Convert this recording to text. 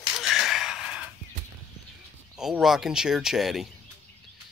Old rocking chair Chatty.